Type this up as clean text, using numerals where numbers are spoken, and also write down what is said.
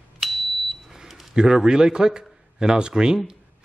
You heard a relay click, and now it's green.